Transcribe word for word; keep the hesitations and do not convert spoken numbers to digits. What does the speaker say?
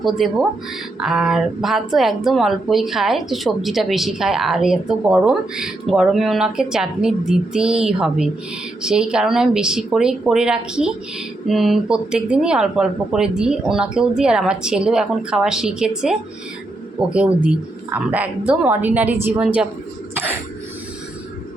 দেবো। আর ভাতও একদম অল্পই খায়, তো সবজিটা বেশি খায়। আর এত গরম, গরমে ওনাকে চাটনি দিতেই হবে, সেই কারণে আমি বেশি করেই করে রাখি। প্রত্যেক দিনই অল্প অল্প করে দিই, ওনাকেও দিই, আর আমার ছেলেও এখন খাওয়া শিখেছে, ওকেও দিই। আমরা একদম অর্ডিনারি জীবনযাপন।